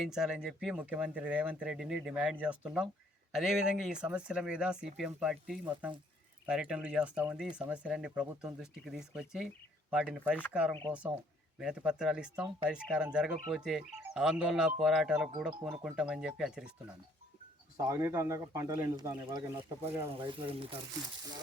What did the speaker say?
చాలని చెప్పి ముఖ్యమంత్రి రేవంత్ రెడ్డిని డిమాండ్ చేస్తున్నాం. అదేవిధంగా ఈ సమస్యల మీద సిపిఎం పార్టీ మొత్తం పర్యటనలు చేస్తూ ఉంది. ఈ సమస్యలన్నీ ప్రభుత్వం దృష్టికి తీసుకొచ్చి వాటిని పరిష్కారం కోసం వినతి పత్రాలు ఇస్తాం. పరిష్కారం జరగకపోతే ఆందోళన పోరాటాలకు కూడా పూనుకుంటామని చెప్పి హెచ్చరిస్తున్నాను. సాగునీరు అందక పంటలు ఎండుతున్నాయి. వాళ్ళకి నష్టపరిహారం రైతులకు మీ తరఫున.